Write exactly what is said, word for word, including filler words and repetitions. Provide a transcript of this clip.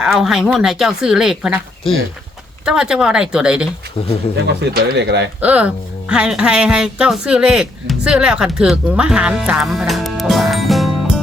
เอาให้หุ้นให้เจ้าซื้อเลขพะนะ ที่ แต่ว่าจะว่าได้ตัวใดเด้ ยังก็ซื้อตัวเลขอะไร เออ ให้ให้ให้เจ้าซื้อเลข ซื้อแล้วคันถึกมาหารสามพะนะเพราะว่า